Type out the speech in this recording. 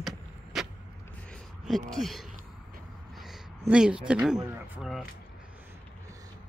But leave the room. Clear up front.